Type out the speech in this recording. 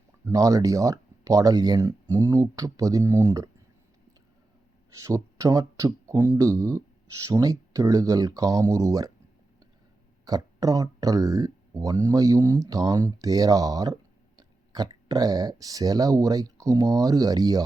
நாலடியார் பாடல் எண் 313. சொற்றாற்றுக் கொண்டு சுனைத்தெழுதல் காமுறுவர் கற்றாற்றல் வன்மையும் தான் தேரார் கற்ற செல உரைக்குமாறு அறியார்.